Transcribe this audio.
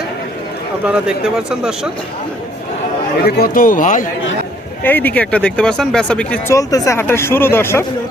আপনারা দেখতে পাচ্ছেন দর্শক। এটা কত ভাই? এইদিকে একটা দেখতে পাচ্ছেন, বেচা বিক্রি চলতেছে, হাটের শুরু দর্শক।